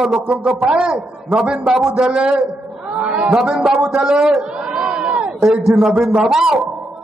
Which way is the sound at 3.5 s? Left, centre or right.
Right.